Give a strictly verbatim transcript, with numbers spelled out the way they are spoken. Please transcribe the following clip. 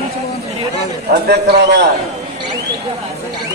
ಅಧ್ಯಕ್ಷರಾದ.